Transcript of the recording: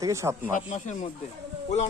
থেকে 7 মাস। 7 মাসের মধ্যে।